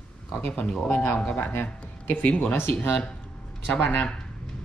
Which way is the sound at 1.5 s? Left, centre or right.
Left.